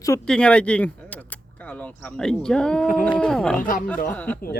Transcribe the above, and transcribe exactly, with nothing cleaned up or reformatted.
สุดจริงอะไรจริง เออก้าวลองทำดู ไอ้ยา ลองทำเหรอ